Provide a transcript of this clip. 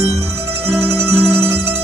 (no speech)